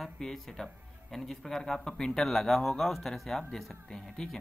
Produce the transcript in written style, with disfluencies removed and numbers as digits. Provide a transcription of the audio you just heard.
है page setup, यानी जिस प्रकार का आपका प्रिंटर लगा होगा उस तरह से आप दे सकते हैं, ठीक है।